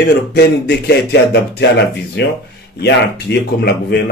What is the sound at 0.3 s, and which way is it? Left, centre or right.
A man's voice, left.